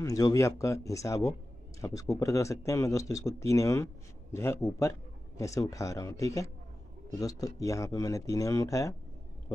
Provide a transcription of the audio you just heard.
जो भी आपका हिसाब हो आप इसको ऊपर कर सकते हैं। मैं दोस्तों इसको 3 mm जो है ऊपर ऐसे उठा रहा हूँ, ठीक है। तो दोस्तों यहाँ पे मैंने 3 mm उठाया।